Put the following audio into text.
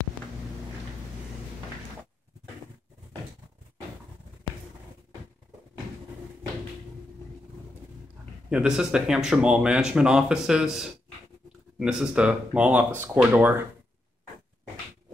Yeah, this is the Hampshire Mall Management offices, and this is the mall office corridor.